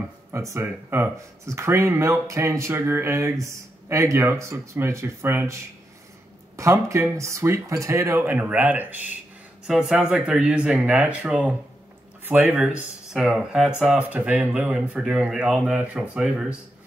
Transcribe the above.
Let's see. Oh, it says cream, milk, cane sugar, eggs, egg yolks, looks makes you French, pumpkin, sweet potato, and radish. So it sounds like they're using natural flavors. So hats off to Van Leeuwen for doing the all natural flavors.